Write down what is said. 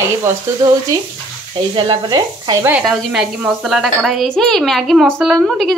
Maggi ପ୍ରସ୍ତୁତ ହେଉଛି, ହେଇସାରିଲା ପରେ ଖାଇବା। ଏଇଟା ହେଉଛି ମ୍ୟାଗି ମସଲାଟା କଢ଼ା ହେଇଯାଇଛି। ମ୍ୟାଗି ମସଲା ନୁହଁ ଟିକେ।